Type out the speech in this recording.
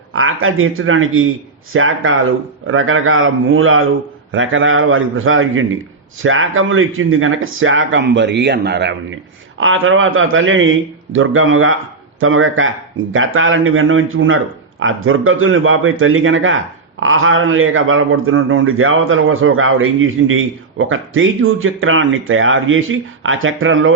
ఆకలి తీర్చడానికి శాకాలు, రకరకాల మూలాలు రకరకాల వారికి ప్రసాదించింది. శాకములు ఇచ్చింది కనుక శాకంబరి అన్నారు ఆవిడ్ని. ఆ తర్వాత ఆ తల్లిని దుర్గమ్మగా తమ యొక్క గతాలన్నీ విన్నవించుకున్నారు. ఆ దుర్గతుల్ని బాపే తల్లి కనుక ఆహారం లేక బలపడుతున్నటువంటి దేవతల కోసం ఒక ఆవిడ ఏం చేసింది, ఒక తేజు చక్రాన్ని తయారు చేసి ఆ చక్రంలో